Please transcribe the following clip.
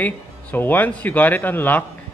So once you got it unlocked,